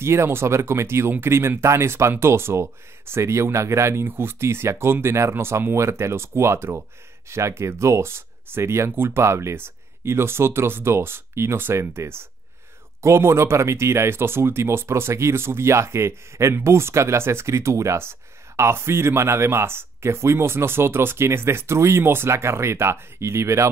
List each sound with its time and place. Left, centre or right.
0.0 s speech: right
5.3 s speech: right